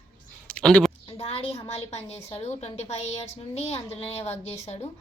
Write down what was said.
అంటే డాడీ హమాలి పని చేస్తాడు. 25 ఇయర్స్ నుండి అందులోనే వర్క్ చేస్తాడు.